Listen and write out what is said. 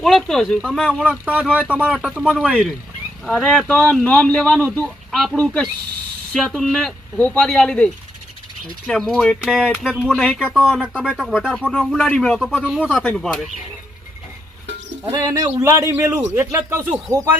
ઓળખતો છું. તમે ઓળખતા જ હોય, તમારા ટચમાં જ હોય રે. અરે તો નોમ લેવાનું હતું આપણું કે શેતુનને હોપારી આલી દે. એટલે જ હું નહીં કહેતો, અને તમે તો વધારે ફોટો ઉલાડી મેળો તો પાછું લોચા થઈને ઉભા રહે. અરે એને ઉલાડી મેલું એટલે જ કહું છું હોપારી.